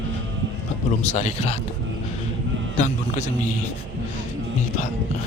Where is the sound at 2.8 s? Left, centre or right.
Left.